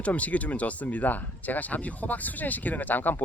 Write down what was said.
좀 시켜주면 좋습니다. 제가 잠시 호박 수정시키는 거 잠깐.